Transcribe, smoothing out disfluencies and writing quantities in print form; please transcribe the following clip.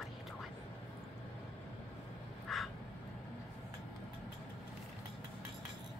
What are you doing? Huh?